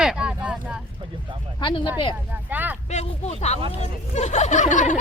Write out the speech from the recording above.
จ้าจ้าจ้า 1,000นะเป้ จ้าเป้กู30,000